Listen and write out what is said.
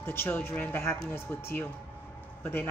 the children, the happiness with you. But they're